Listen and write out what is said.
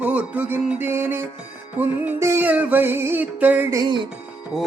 போற்றுகின்றேனே. புந்தியில் வைத்தடி.